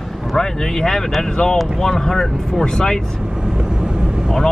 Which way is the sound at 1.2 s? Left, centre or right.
Centre.